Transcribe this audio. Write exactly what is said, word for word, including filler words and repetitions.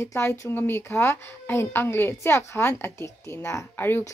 Hetlai chunga mi kha a in ang leh chiah khan a dik tihna. Are you?